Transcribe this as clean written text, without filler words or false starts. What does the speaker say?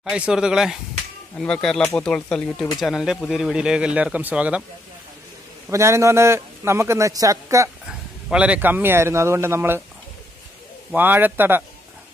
Hi സുഹൃത്തുക്കളെ, അൻവർ കേരള പോത്ത് വളർത്തൽ യൂട്യൂബ് ചാനലിന്റെ പുതിയൊരു വീഡിയോയിലേക്ക് എല്ലാവർക്കും സ്വാഗതം. അപ്പോൾ ഞാനിന്ന് വന്നത്, നമുക്കിന്ന് ചക്ക വളരെ കമ്മിയായിരുന്നു. അതുകൊണ്ട് നമ്മൾ വാഴത്തട